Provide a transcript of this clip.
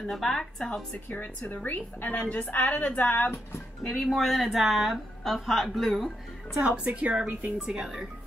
In the back to help secure it to the wreath, and then just added a dab, maybe more than a dab, of hot glue to help secure everything together.